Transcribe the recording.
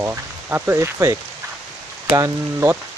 After Effects การลด